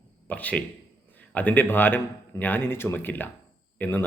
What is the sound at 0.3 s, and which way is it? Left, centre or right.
A man's voice, left.